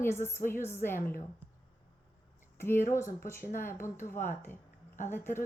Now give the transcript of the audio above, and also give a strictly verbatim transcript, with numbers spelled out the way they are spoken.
За свою землю. Твій розум починає бунтувати, але ти